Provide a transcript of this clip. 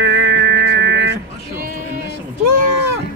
Woo!